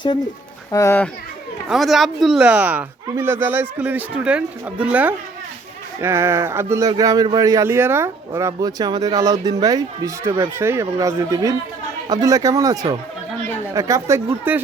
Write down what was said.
আমাদের আব্দুল্লাহ, কুমিল্লা জেলা স্কুলের স্টুডেন্ট আব্দুল্লাহ। আব্দুল্লাহর গ্রামের বাড়ি আলিয়ারা। ওর আব্বু হচ্ছে আমাদের আলাউদ্দিন ভাই, বিশিষ্ট ব্যবসায়ী এবং রাজনীতিবিদ। আব্দুল্লাহ, কেমন আছো? কাপ্তাই ঘুরতে।